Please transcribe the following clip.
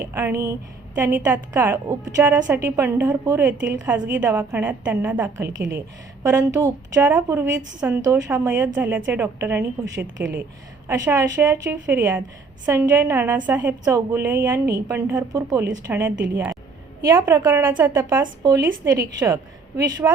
आणि त्यांनी तात्काळ उपचारासाठी पंढरपूर येथील खाजगी दवाखान्यात त्यांना दाखल केले, परंतु उपचारापूर्वीच संतोष हा मयत झाल्याचे डॉक्टरांनी घोषित केले. अशा आशयाची फिर्याद संजय नानासाहेब चौगुले यांनी पंढरपूर पोलीस ठाण्यात दिली आहे. या प्रकरणाचा तपास पोलीस निरीक्षक विश्वास.